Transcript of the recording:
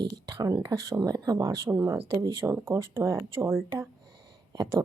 এই ঠান্ডার সময় না বাসন মাজতে ভীষণ কষ্ট হয়, আর জলটা এত।